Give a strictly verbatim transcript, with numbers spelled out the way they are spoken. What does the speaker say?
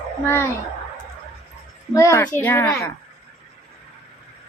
ไม่ มันตักยากอ่ะ